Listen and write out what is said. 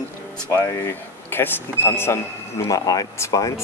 Zwei Kästen Panzer Nummer 22.